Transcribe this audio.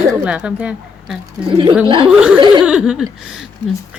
ลูกหลานคำแพงอ่ะเบิ่ง